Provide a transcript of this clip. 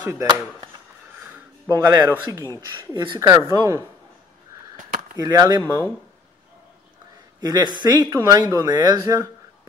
Ideia, mano. Bom, galera, é o seguinte. Esse carvão, ele é alemão. Ele é feito na Indonésia.